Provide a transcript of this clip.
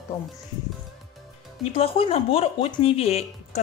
Неплохой набор от Nivea.